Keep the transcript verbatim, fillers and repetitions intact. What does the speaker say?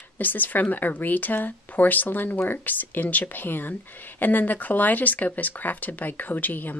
This is from Arita Porcelain Works in Japan. And then the kaleidoscope is crafted by Koji Yamada.